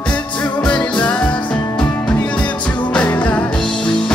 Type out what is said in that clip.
Live too many lives, when you live too many lives.